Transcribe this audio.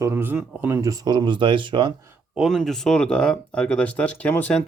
Sorumuzun 10. sorumuzdayız şu an. 10. soruda arkadaşlar kemosentez.